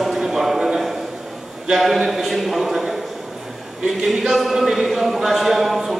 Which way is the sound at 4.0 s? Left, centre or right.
Centre.